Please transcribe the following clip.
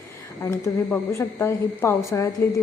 आणि तुम्ही बघू शकता, ही पावसाळ्यातली.